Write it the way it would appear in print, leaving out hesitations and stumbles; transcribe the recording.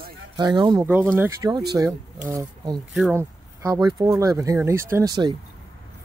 Hang on, we'll go to the next yard sale here on Highway 411 here in East Tennessee.